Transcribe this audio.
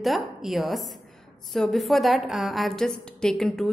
The ears. So before that, I have just taken two